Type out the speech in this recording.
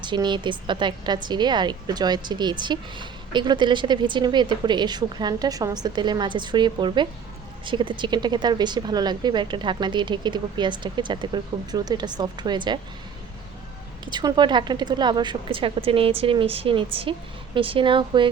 চিনি, তেজপাতা একটা চিড়ে আর একটু জয়ত্রী দিয়েছি। এগুলো তেলের সাথে ভেজে নেবে, এতে করে এর সুঘ্রাণটা সমস্ত তেলের মাঝে ছড়িয়ে পড়বে। সেক্ষেত্রে চিকেনটা খেতে আর বেশি ভালো লাগবে। এবার একটা ঢাকনা দিয়ে ঢেকে দিব পেঁয়াজটাকে, যাতে করে খুব দ্রুত এটা সফট হয়ে যায়। কিছুক্ষণ পর ঢাকনাটি তুলে আবার সব কিছু একত্রে নিয়ে চেড়ে মিশিয়ে নিচ্ছি। মিশিয়ে নেওয়া হয়ে।